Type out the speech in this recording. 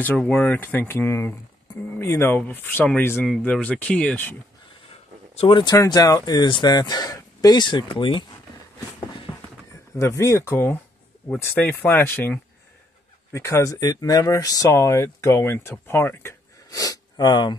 Work, thinking, you know, for some reason there was a key issue. So what it turns out is that basically the vehicle would stay flashing because it never saw it go into park.